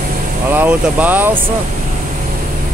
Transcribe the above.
Olha lá outra balsa.